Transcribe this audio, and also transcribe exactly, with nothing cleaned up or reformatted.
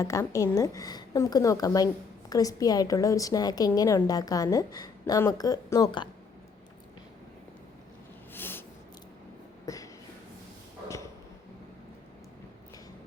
എന്ന് നമുക്ക് നോക്കാം. ക്രിസ്പി ആയിട്ടുള്ള ഒരു സ്നാക്ക് എങ്ങനെ ഉണ്ടാക്കാമെന്ന് നമുക്ക് നോക്കാം.